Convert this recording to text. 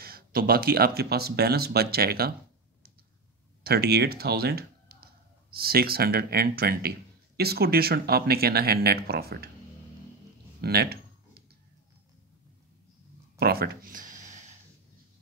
तो बाकी आपके पास बैलेंस बच जाएगा 38,620। इसको डियर स्टूडेंट आपने कहना है net profit, net profit.